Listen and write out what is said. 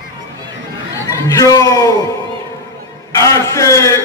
जो ऐसे।